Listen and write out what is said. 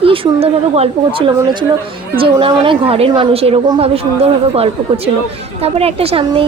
কি সুন্দরভাবে গল্প করছিল, মনে হচ্ছিলো যে ওনার মনে হয় ঘরের মানুষ, এরকমভাবে সুন্দরভাবে গল্প করছিল। তারপরে একটা সামনেই।